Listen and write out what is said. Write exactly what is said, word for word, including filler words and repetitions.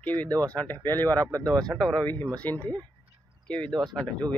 કેવી દવા છાંટે. પહેલી વાર આપણે દવા છાંટવરાવી મશીનથી, કેવી દવા છાંટે જોવી.